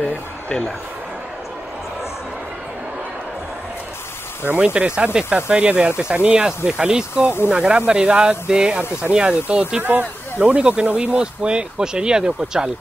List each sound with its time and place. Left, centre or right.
0.0 s a sound: centre
4.6 s speech: right
9.8 s speech: right; by 12.7 s centre